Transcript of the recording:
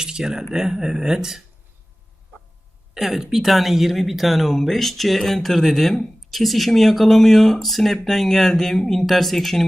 Herhalde. Evet. Evet, bir tane 20, bir tane 15. C enter dedim. Kesişimi yakalamıyor. Snap'ten geldim. Intersection'ımı.